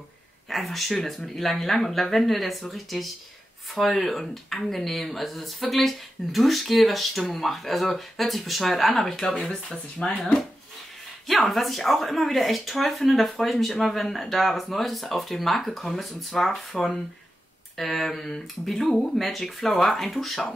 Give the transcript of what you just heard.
Ja, einfach schön ist mit Ylang Ylang und Lavendel, der ist so richtig voll und angenehm. Also es ist wirklich ein Duschgel, was Stimmung macht. Also hört sich bescheuert an, aber ich glaube, ihr wisst, was ich meine. Ja, und was ich auch immer wieder echt toll finde, da freue ich mich immer, wenn da was Neues auf den Markt gekommen ist, und zwar von Bilou Magic Flower, ein Duschschaum.